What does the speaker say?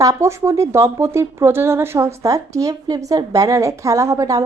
তাপস মুন্নি দম্পতির প্রযোজনা সংস্থা টিএম ফিল্মসের ব্যানারে খেলা হবে নামক।